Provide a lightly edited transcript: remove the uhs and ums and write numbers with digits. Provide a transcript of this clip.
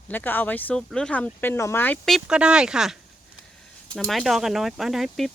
แล้วก็เอาไว้ซุปหรือทำเป็นหน่อไม้ปิ๊บก็ได้ค่ะ หน่อไม้ดองกับหน่อไม้ปิ๊บ